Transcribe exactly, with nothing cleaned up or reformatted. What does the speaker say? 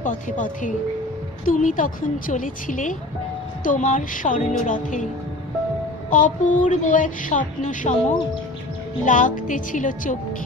পথে পথে তুমি তখন চলেছিলে তোমার স্বর্ণরথে। অপূর্ব এক স্বপ্ন সম লাগতেছিল চক্ষে।